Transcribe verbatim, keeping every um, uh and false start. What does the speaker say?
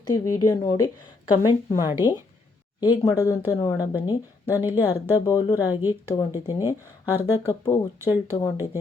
Video ನೋಡಿ comment ಮಾಡಿ. ಹೇಗೆ ಮಾಡೋದು ಅಂತ ನೋಡೋಣ ಬನ್ನಿ. ನಾನಿಲ್ಲಿ ಅರ್ಧ ಬೌಲು ರಾಗಿ ಹಿಟ್ಟು ತೊಗೊಂಡಿದ್ದೀನಿ, ಅರ್ಧ ಕಪ್ಪು ಹುಚ್ಚೆಳ್ಳು ತೊಗೊಂಡಿದ್ದೀನಿ.